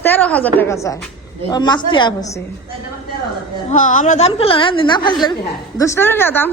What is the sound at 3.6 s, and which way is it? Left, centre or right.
A woman's voice, left.